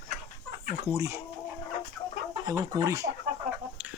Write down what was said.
Yung kuri. Egun kuri.